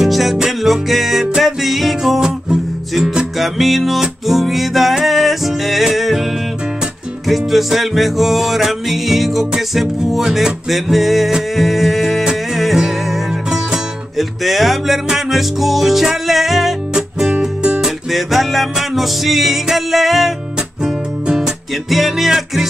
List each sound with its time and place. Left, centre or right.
0.0 s music: centre
7.2 s music: centre
17.3 s music: centre
17.7 s music: centre